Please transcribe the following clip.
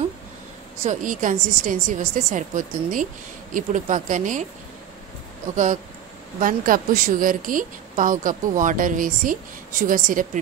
So ఈ consistency వస్తే సరిపోతుంది. ఇప్పుడు పక్కనే ఒక 1 కప్పు షుగర్కి పావు కప్పు వాటర్ వేసి షుగర్ సిరప్.